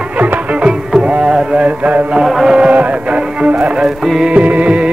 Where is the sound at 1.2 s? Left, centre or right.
Centre.